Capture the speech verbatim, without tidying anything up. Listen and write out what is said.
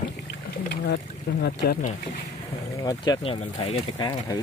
Hết, hết chết nè, hết chết nha, mình thảy cái cho cá mình thử.